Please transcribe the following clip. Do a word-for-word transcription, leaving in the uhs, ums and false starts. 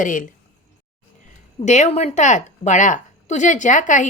करेल. देव म्हणतात, बाळा, तुझ्या ज्या काही.